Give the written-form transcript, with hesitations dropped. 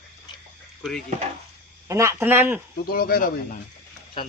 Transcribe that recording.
Gurih iki. Enak tenan. Tutul kae tapi.